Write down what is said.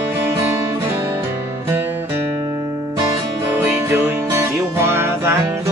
Người rơi điêu hoa giang.